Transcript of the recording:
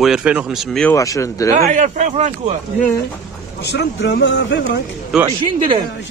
2510 درهم. 2000 فرانك. 20 درهم، 2000 فرانك. 20 درهم.